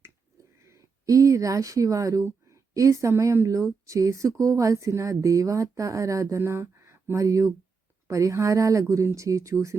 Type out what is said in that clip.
ఈ రాశివారు ఈ సమయంలో చేసుకోవాల్సిన దేవతారాధన మరియు పరిహారాల గురించి చూసిన.